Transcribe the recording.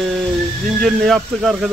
Zincirini yaptık arkadaşlar.